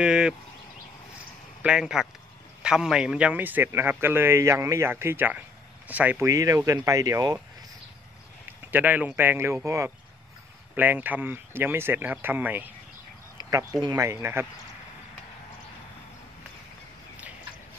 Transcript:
คือ แปลงผัก ทำใหม่มันยังไม่เสร็จนะครับก็เลยยังไม่อยากที่จะ ใส่ปุ๋ยเร็วเกินไปเดี๋ยว จะได้ลงแปลงเร็วเพราะว่า แปลงทำยังไม่เสร็จนะครับทำใหม่ ปรับปรุงใหม่นะครับ